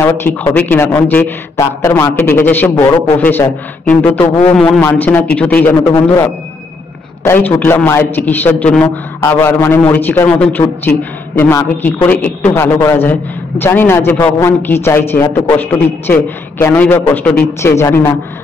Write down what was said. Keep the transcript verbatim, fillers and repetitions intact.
আবার ঠিক হবে কিনা, কারণ যে ডাক্তার মাকে দেখেছে সে বড় প্রফেসর, কিন্তু তবুও মন মানছে না কিছুতেই, জানো তো বন্ধুরা। তাই ছুটলাম মায়ের চিকিৎসার জন্য, আবার মানে মরীচিকার মতন ছুটছি যে মাকে কি করে একটু ভালো করা যায়। জানি না যে ভগবান কি চাইছে, এত কষ্ট দিচ্ছে কেনই বা কষ্ট দিচ্ছে জানি না।